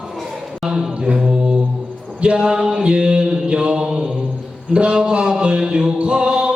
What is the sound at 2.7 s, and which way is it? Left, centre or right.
Mantra, right.